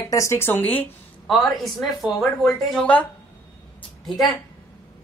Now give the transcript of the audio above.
Characteristics होंगी और इसमें फॉरवर्ड वोल्टेज होगा, ठीक है।